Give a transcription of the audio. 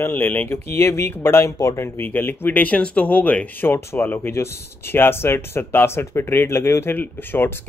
ले लें, क्योंकि ये वीक बड़ा इंपॉर्टेंट वीक है। लिक्विडेशंस तो हो गए शॉर्ट्स वालों के, जो 66 67 पे ट्रेड लगे हुए थे शॉर्ट्स।